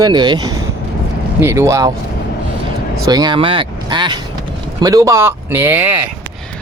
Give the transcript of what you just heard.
พื่อนเอ๋ย นี่ดูเอา สวยงามมาก อ่ะ มาดูเบาะนี่